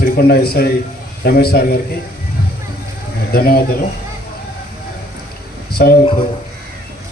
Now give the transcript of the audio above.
Sirikonda SI Ramesh sir గారికి ధన్యవాదాలు sir. ఇప్పుడు.